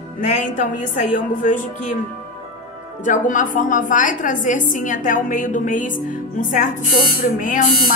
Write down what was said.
né? Então isso aí eu vejo que de alguma forma vai trazer sim até o meio do mês um certo sofrimento, uma